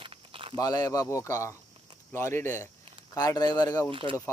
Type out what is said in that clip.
బాలయ్య బాబు ఒక lorry car డ్రైవర్గా ఉంటాడు.